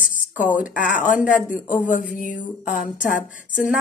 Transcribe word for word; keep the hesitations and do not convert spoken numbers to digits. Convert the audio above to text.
Called are under the overview um, tab. So now.